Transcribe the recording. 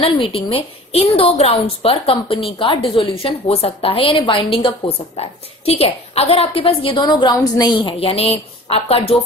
Meeting में इन दो grounds पर कंपनी का डिसोल्यूशन हो सकता है, यानी वाइंडिंग अप हो सकता है। ठीक है, अगर आपके पास ये दोनों ग्राउंड्स नहीं है, यानी आपका जो